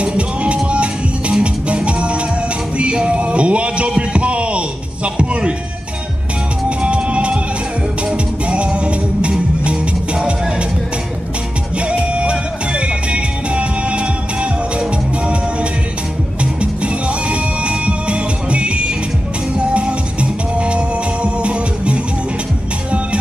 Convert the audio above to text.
Uwajobi Paul Sapuri.